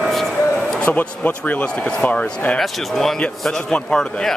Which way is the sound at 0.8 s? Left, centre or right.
Left.